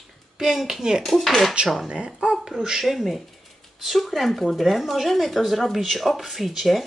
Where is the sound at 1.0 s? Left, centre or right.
Centre.